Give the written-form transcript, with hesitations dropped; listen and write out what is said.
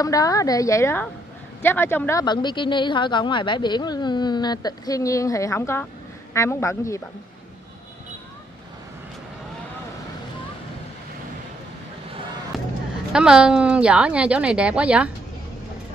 Trong đó để vậy đó. Chắc ở trong đó bận bikini thôi, còn ngoài bãi biển thiên nhiên thì không có. Ai muốn bận gì bận. Cảm ơn Võ nha, chỗ này đẹp quá vậy.